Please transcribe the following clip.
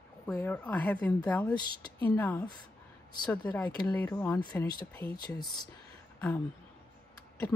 where I have embellished enough so that I can later on finish the pages. It